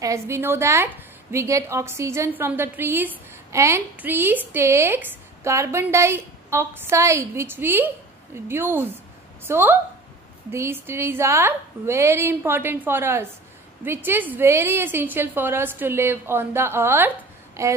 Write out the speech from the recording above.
As we know that we get oxygen from the trees and trees takes carbon dioxide which we reduce. So these trees are very important for us, which is very essential for us to live on the earth.